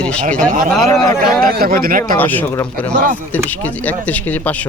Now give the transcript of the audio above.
30 KG 500 গ্রাম করে মাছ, 30 KG, 31 KG 500।